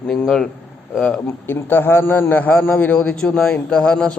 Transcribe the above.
നിങ്ങൾ ഇൻതഹാന നഹാന വിരോധിച്ചു, ഇൻതഹാന.